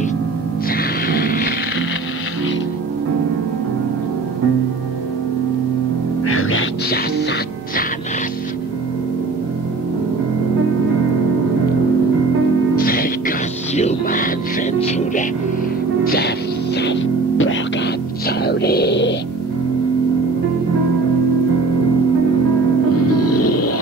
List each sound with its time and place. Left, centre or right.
0.7 s a sound: left
6.2 s music: left
12.7 s music: left
23.3 s music: left